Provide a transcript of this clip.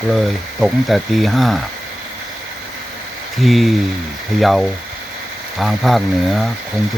เลย ตกตั้งแต่ตี 5ที่พะเยา ทางภาคเหนือคงจะ